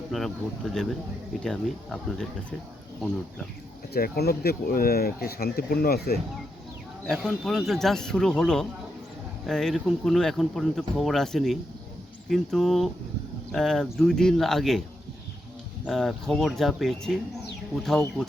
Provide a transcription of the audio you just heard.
আপনারা ভোটটা দেবেন, এটা আমি আপনাদের কাছে অনুরোধ রাখব। আচ্ছা, এখন অবধি কি শান্তিপূর্ণ আছে? এখন পর্যন্ত যা শুরু হলো, এরকম কোনো এখন পর্যন্ত খবর আসেনি। কিন্তু 2 দিন আগে খবর যা পেয়েছি, কোথাও কোথাও।